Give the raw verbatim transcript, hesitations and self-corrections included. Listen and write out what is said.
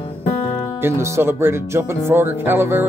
In the celebrated Jumpin' Frog of Calaveras.